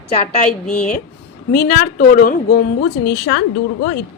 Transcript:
চাটাই নিয়ে মিনার, তোরণ, গম্বুজ, নিশান, দুর্গ।